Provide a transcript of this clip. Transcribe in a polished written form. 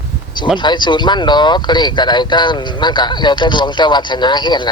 สูตรไผสูตรมันดอก เลขก็ได้ แต่มันก็แล้วแต่ดวงแต่วาสนาเฮือนล่ะ